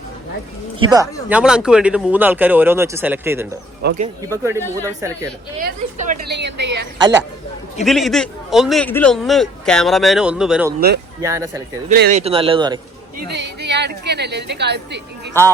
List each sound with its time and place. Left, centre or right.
0.8 s a man's voice: centre
3.8 s a woman's voice: centre
4.3 s a man's voice: centre
5.5 s a woman's voice: right
7.9 s a man's voice: centre
10.8 s a woman's voice: right
11.2 s a man's voice: centre
13.1 s a woman's voice: right
15.3 s a man's voice: centre